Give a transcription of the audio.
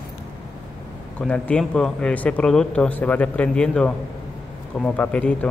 Con el tiempo ese producto se va desprendiendo como papelito.